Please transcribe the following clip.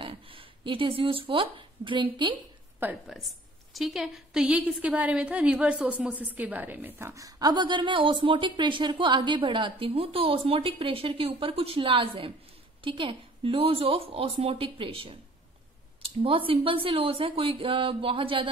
है। It is use for drinking purpose. ठीक है, तो ये किसके बारे में था? रिवर्स ऑस्मोसिस के बारे में था। अब अगर मैं ऑस्मोटिक प्रेशर को आगे बढ़ाती हूँ तो ऑस्मोटिक प्रेशर के ऊपर कुछ लॉज हैं। ठीक है, laws of osmotic pressure, बहुत सिंपल से लॉज है, कोई बहुत ज्यादा।